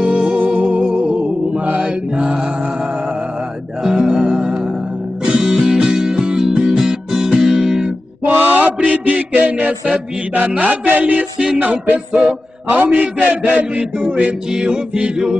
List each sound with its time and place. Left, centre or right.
0.1 s music: right
4.0 s music: right
5.2 s music: right; by 7.9 s centre
8.3 s mantra: right
10.3 s music: right
14.5 s music: right